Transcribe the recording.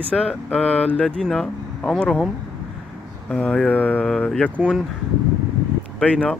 النساء الذين عمرهم يكون بين.